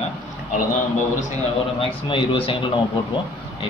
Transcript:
அவ்வளோதான். நம்ம ஒரு செகண்ட், ஒரு மேக்ஸிமம் 20 செகண்டில் நம்ம போட்டுருவோம்.